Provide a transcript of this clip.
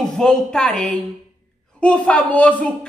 Voltaren, o famoso.